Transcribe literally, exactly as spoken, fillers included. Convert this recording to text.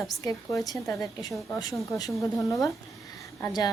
Subscribe করেছেন তাদেরকে সবাইকে অসংখ্য অসংখ্য ধন্যবাদ। আর যারা